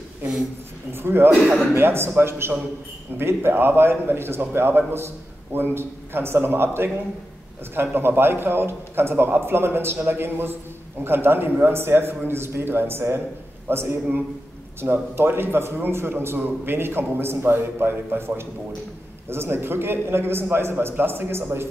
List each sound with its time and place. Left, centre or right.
0.9 s a man's voice: right